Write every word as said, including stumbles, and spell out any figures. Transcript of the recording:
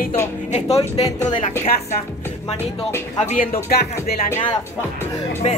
Estoy dentro de la casa, manito, habiendo cajas de la nada. Me